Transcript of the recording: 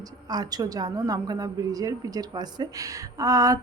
আছো জানো, নামখানা ব্রিজের পাশে। আর।